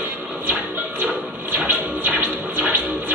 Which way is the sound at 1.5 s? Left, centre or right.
Right.